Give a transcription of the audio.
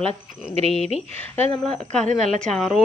Gravy, അതായത് നമ്മൾ കറി നല്ല ചാറോട്.